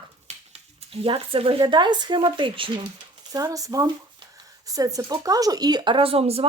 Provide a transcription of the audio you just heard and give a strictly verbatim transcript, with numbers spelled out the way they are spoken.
Як це виглядає схематично? Зараз вам все це покажу і разом з вами.